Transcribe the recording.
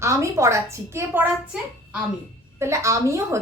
আমি পড়াচ্ছি, কে পড়াচ্ছে? আমি। তাহলে আমিও।